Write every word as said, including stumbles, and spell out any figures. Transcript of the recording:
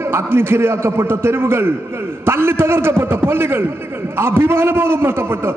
അഗ്നിക്കിരയാക്കപ്പെട്ട തെരുവുകൾ, തല്ലി തകർക്കപ്പെട്ട പള്ളികൾ, അഭിമാനബോധം നഷ്ടപ്പെട്ട.